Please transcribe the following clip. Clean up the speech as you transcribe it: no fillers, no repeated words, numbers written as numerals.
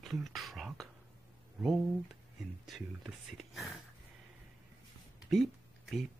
Blue truck rolled into the city. Beep, beep.